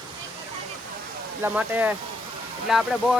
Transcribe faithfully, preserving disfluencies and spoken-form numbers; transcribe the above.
એટલા માટે એટલે આપણે બહુ.